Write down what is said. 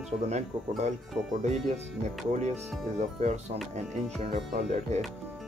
So the Nile crocodile, Crocodylus nippolis, is a fearsome and ancient reptile that has